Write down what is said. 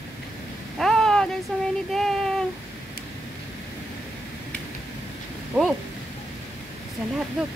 Oh, there's so many there. Oh, there's a lot. Look.